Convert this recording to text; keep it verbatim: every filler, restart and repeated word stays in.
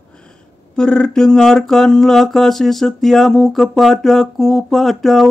Perdengarkanlah kasih setiamu kepadaku pada